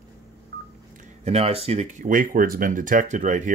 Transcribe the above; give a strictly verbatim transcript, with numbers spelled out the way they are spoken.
And now I see the wake word's been detected right here.